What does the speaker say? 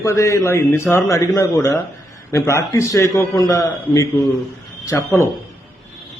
పదే ఇలా ఎన్నిసార్లు అడిగినా కూడా నేను ప్రాక్టీస్ చేయకోకుండా మీకు చెప్పను.